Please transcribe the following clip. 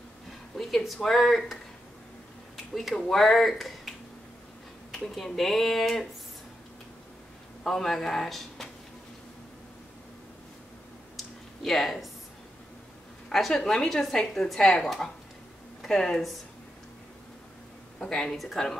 We could twerk. We could work. We can dance. Oh my gosh. Yes. Let me just take the tag off, because, okay, I need to cut them